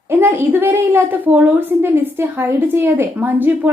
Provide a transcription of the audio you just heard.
എന്നാൽ ഇതുവരെ ഇല്ലാത്ത ഫോളോവേഴ്സിന്റെ ലിസ്റ്റ് ഹൈഡ് ചെയ്യാതെ മഞ്ജു ഇപ്പോൾ